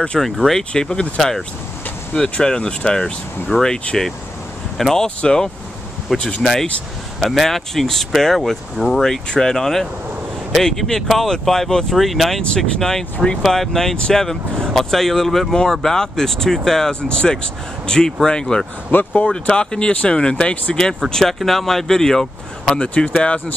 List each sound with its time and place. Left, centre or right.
0.2 s speech: centre
3.5 s speech: left
4.9 s speech: left
6.0 s speech: centre
12.4 s speech: centre
18.9 s speech: left
19.2 s speech: left
22.8 s speech: left